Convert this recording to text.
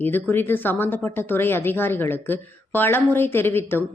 இதுகுறித்து சம்பந்தப்பட்ட துறை அதிகாரிகளுக்கு பலமுறை தெரிவித்தும்.